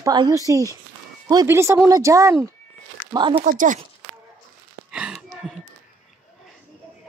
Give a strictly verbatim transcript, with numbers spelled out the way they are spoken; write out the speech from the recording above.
Paayos eh. Hoy, bilisan mo na dyan. Maano ka dyan.